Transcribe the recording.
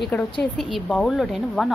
ఇక్కడ వచ్చేసి ఈ బౌల్లో నేను 1